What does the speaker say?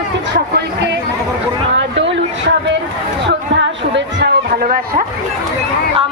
সকলকে দোল উৎসবের শ্রদ্ধা, শুভেচ্ছা ও ভালোবাসা।